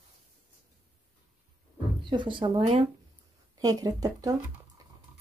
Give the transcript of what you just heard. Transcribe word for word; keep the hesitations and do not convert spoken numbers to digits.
شوفوا صبايا هيك رتبته.